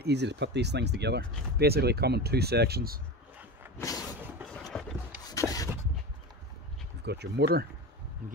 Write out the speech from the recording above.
Easy to put these things together. Basically come in two sections. You've got your motor.